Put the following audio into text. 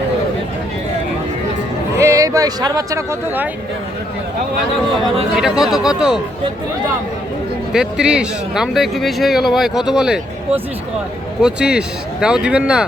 এই ভাই ষাঁড় বাচ্চাটা কত ভাই? এটা কত কত? 33। দামটা একটু বেশি হয়ে গেল ভাই, কত বলে? 25। দাও দিবেন না?